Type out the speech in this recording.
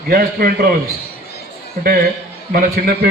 Gastroenterologist అంటే మన చిన్న.